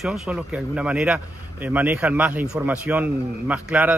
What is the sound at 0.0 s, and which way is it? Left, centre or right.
A man's voice, centre.